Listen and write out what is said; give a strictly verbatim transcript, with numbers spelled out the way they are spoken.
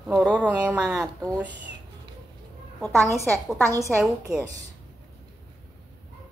Loro rong ewu mangatus. Utangi se utangi sewu, guys.